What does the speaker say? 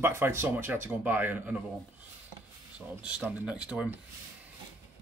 Backfired so much I had to go and buy another one. So I'm just standing next to him.